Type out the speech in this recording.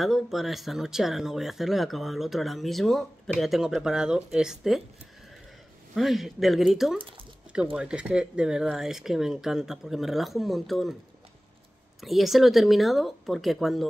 Para esta noche, ahora no voy a hacerlo, he acabado el otro ahora mismo, pero ya tengo preparado este. Ay, del grito. Qué guay, que es que de verdad es que me encanta porque me relajo un montón. Y ese lo he terminado porque cuando